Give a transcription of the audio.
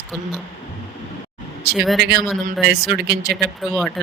కుందాం. చివరిగా మనం rice ఉడికించేటప్పుడు water.